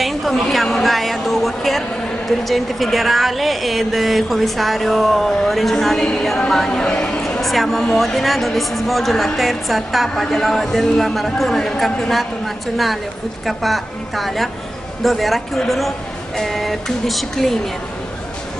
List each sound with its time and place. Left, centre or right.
0.0 s speech: centre